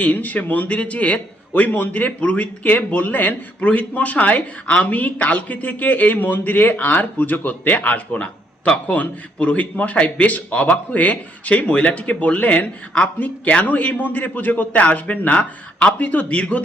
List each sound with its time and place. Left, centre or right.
0.0 s a man's voice: left
13.1 s a man's voice: left